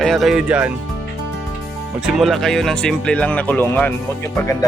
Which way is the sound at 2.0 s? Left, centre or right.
Centre.